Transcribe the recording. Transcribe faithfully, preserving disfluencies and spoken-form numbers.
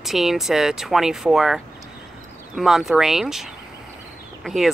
eighteen to twenty-four month range. He is.